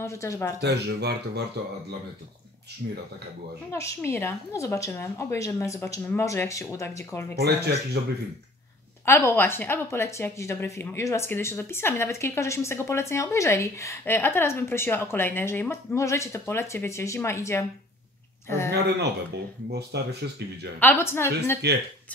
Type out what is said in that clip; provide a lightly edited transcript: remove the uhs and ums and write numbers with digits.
Że też warto. Też, że warto, warto, a dla mnie to szmira taka była, że... No szmira. No zobaczymy, obejrzymy, zobaczymy. Może jak się uda gdziekolwiek znaleźć. Polećcie jakiś dobry film. Albo właśnie, albo polećcie jakiś dobry film. Już Was kiedyś o to pisałam i nawet kilka żeśmy z tego polecenia obejrzeli. A teraz bym prosiła o kolejne. Jeżeli możecie, to polećcie, wiecie, zima idzie. A w miarę nowe, bo stare wszystkie widziałem. Albo co Wszystkie.